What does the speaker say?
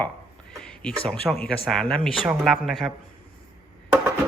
อีก 2 ช่องเอกสารและมีช่องลับนะครับ